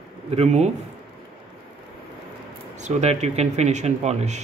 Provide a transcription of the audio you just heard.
Remove so that you can finish and polish.